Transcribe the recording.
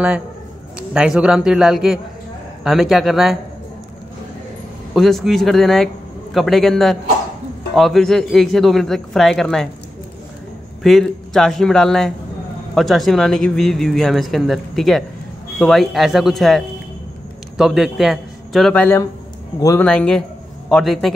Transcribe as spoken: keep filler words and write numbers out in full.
है। ढाई सौ ग्राम तेल डाल के हमें क्या करना है, उसे स्क्वीज कर देना है कपड़े के अंदर और फिर उसे एक से दो मिनट तक फ्राई करना है। फिर चाशनी में डालना है और चाशनी बनाने की विधि दी हुई है हमें इसके अंदर, ठीक है। तो भाई ऐसा कुछ है, तो अब देखते हैं। चलो पहले हम घोल बनाएंगे और देखते हैं।